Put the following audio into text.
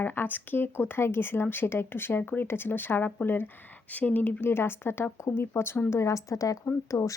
আর আজকে কোথায় গেছিলাম সেটা একটু শেয়ার করি। এটা ছিল সারাপোলের সেই নিরিবিলি রাস্তাটা, খুবই পছন্দ এই রাস্তাটা এখন। তো।